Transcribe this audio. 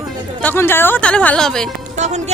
তখন যাও, তাহলে ভালো হবে। তখন।